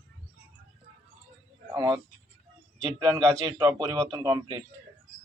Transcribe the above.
আমার Z plant গাছের টব পরিবর্তন কমপ্লিট।